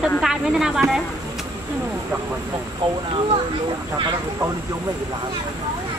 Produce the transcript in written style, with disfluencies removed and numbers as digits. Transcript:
ទៅកើតវិញណាបាត់ហើយ កូនណា ថាកូនជុំឯងឡើង។